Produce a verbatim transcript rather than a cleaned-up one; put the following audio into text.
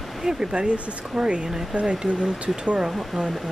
Hey everybody, this is Corey, and I thought I'd do a little tutorial on